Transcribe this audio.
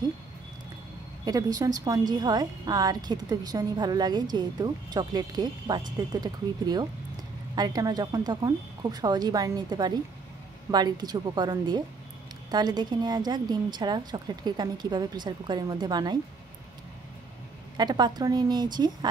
এটা ভীষণ স্পঞ্জি হয় আর খেতে তো ভীষণই ভালো লাগে, যেহেতু চকলেট কেক বাচ্চাদের তো এটা খুবই প্রিয়। আর এটা আমরা যখন তখন খুব সহজেই বানিয়ে নিতে পারি বাড়ির কিছু উপকরণ দিয়ে। তাহলে দেখে নেওয়া যাক ডিম ছাড়া চকলেট কেক আমি কীভাবে প্রেসার কুকারের মধ্যে বানাই। একটা পাত্র নিয়ে নিয়েছি।